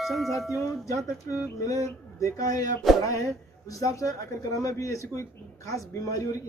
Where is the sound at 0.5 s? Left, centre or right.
Left.